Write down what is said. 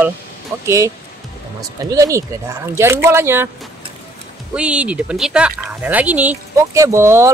Oke, kita masukkan juga nih ke dalam jaring bolanya. Wih, di depan kita ada lagi nih Pokeball.